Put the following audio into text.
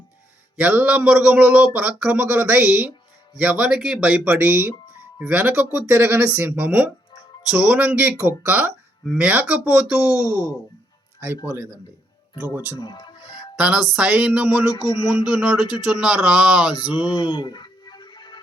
ఎల్ల మృగములలో పరాక్రమ గలదై ఎవనికి భయపడి వెనకకు తిరగని సింహము, చోనంగి కుక్క, మేకపోతు. అయిపోలేదండి, ఇంకొక వచనం ఉంది. తన సైన్యమునకు ముందు నడుచుచున్న రాజు.